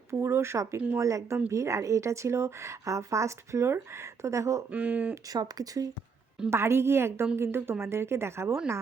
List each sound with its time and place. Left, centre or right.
0.1 s speech: right
4.7 s speech: right
5.3 s speech: right
6.5 s speech: right